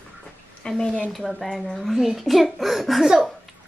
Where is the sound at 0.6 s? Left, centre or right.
Centre.